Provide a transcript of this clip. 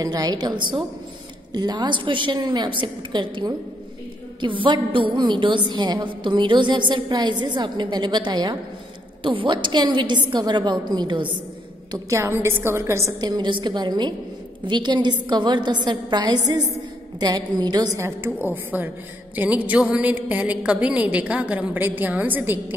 Write also. Last question मैं आपसे put करती हूँ कि what do meadows have? तो meadows have surprises आपने पहले बताया। तो what can we discover about meadows? तो क्या हम डिस्कवर कर सकते हैं मीडोज के बारे में? We can discover the surprises that meadows have to offer, यानी जो हमने पहले कभी नहीं देखा, अगर हम बड़े ध्यान से देखते।